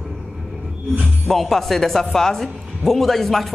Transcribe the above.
Bom, passei dessa fase. Vou mudar de smartphone.